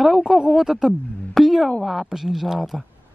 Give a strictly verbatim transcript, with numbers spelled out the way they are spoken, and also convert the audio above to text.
Ook al gehoord dat er biowapens in zaten.